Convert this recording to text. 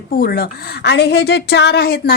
पूर्ण. आणि हे जे चार आहेत ना.